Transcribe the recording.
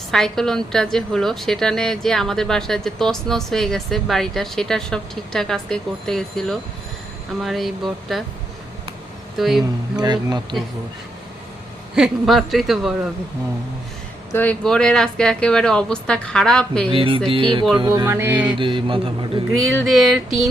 সাইক্লোনটা যে হলো সেটা নিয়ে যে আমাদের বাসায় যে তছনছ হয়ে গেছে বাড়িটা, সেটা সব ঠিকঠাক আজকে করতে গেছিল আমার এই বরটা। তো এই একমাত্র বর। একমাত্রই তো বড় হবে। তো এই বরের আজকে একেবারে অবস্থা খারাপ হয়ে গেছে, কি বলবো, মানে গ্রিল দিয়ে টিন।